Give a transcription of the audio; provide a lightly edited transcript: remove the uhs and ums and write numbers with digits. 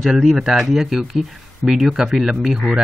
जल्दी बता दिया क्योंकि वीडियो काफ़ी लंबी हो रहा।